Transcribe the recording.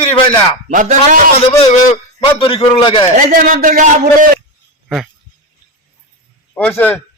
পাই না। মাদ্রাসা। মাতবরি করু লাগে। এই যে মাদ্রাসা। হইছে।